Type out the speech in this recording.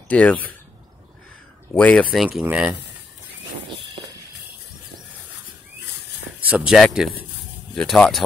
Way of thinking, man. Subjective. They're taught.